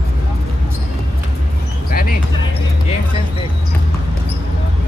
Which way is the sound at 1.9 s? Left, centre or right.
Left.